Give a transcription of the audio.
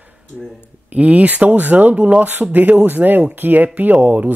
E estão usando o nosso Deus, né? O que é pior,